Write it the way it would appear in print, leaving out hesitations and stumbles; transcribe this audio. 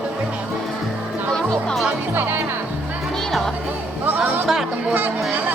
ที่สอง ได้ค่ะ นี่เหรอ เอาป้าตำบลลงมา